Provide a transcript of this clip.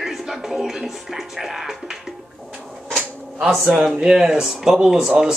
Here's the golden spatula. Awesome, yes. Bubbles all the